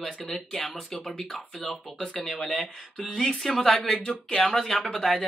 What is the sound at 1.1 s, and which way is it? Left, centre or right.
Speech, centre.